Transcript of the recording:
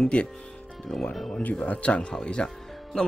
店，这个玩具把它站好一下。那么。